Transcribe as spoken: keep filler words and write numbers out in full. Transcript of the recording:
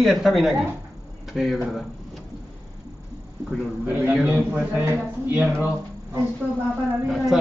Y esta viene aquí. Sí, es verdad. Cloruro de Pero también hierro. puede ser hierro. Esto va para arriba. Ya está.